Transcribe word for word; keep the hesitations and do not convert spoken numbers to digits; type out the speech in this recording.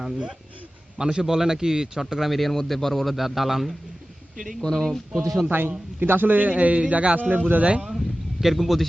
মানুষে বলে নাকি চট্টগ্রাম এরিয়ার মধ্যে বড় বড় দালান, কোনো পজিশন নাই, কিন্তু আসলে এই জায়গায় আসলে বোঝা যায় কিরকম পজিশন।